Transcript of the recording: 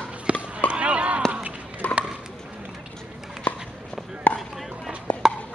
No. 2-3-2.